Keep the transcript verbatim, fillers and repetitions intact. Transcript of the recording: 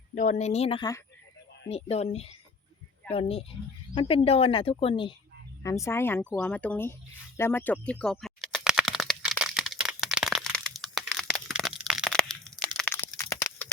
ดอนในนี้นะคะ นี่ดอนนี้ ดอนนี้ มันเป็นดอนน่ะทุกคนนี่ หันซ้ายหันขวามาตรงนี้ แล้วมาจบที่กอไผ่